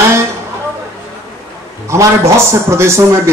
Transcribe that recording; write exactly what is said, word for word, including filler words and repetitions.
हमारे बहुत से प्रदेशों में।